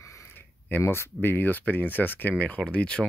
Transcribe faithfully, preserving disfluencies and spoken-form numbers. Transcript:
Hemos vivido experiencias que, mejor dicho,